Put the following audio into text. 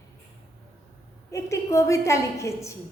একটি কবিতা লিখেছি।